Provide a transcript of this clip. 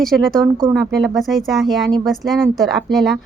दिशेला तोंड करून आपल्याला बसायचं आहे आणि बसल्यानंतर आपल्याला.